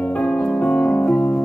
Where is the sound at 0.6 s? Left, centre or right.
Centre.